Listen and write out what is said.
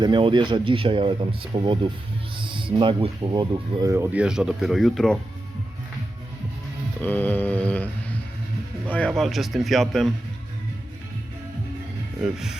Miał odjeżdżać dzisiaj, ale tam z nagłych powodów odjeżdża dopiero jutro. No a ja walczę z tym Fiatem.